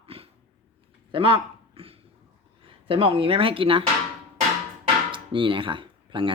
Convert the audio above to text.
ใส่หมอก ใส่หมอกนี่แม่ไม่ให้กินนะ นี่นะคะพลังงาน